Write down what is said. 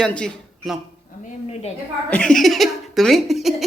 আনছি নাও। আমি এমনি। তুমি?